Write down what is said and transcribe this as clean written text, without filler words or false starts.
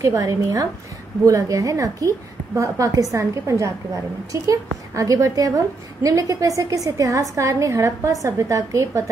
के बारे में यहाँ बोला गया है, ना कि पाकिस्तान के पंजाब के बारे में। ठीक है, आगे बढ़ते हैं अब हम। निम्नलिखित में से किस इतिहासकार ने हड़प्पा सभ्यता के पतन